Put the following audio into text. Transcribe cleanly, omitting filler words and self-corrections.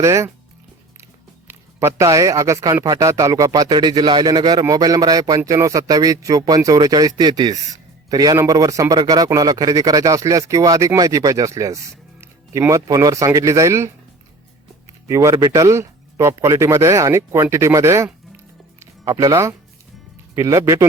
पत्ता आहे आगसखांड फाटा, तालुका पाथर्डी, जिल्हा अहिल्यानगर. मोबाईल नंबर आहे 9527544433. तर या नंबरवर संपर्क करा कुणाला खरेदी करायचा असल्यास किंवा अधिक माहिती पाहिजे असल्यास. किंमत फोनवर सांगितली जाईल. Pure beetle top क्वालिटीमध्ये आणि क्वांटिटीमध्ये आपल्याला पिल्लं भेटून.